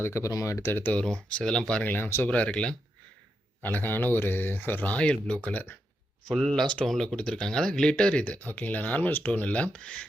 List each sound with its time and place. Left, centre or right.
0.0 s speech: left
0.6 s speech: left
1.0 s speech: centre
1.8 s speech: left
3.6 s speech: left
4.9 s speech: centre
6.2 s speech: centre
7.2 s speech: centre
8.2 s speech: left